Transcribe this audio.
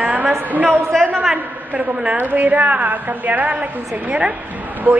Nada más, no, ustedes no van, pero como nada más voy a ir a cambiar a la quinceañera, voy.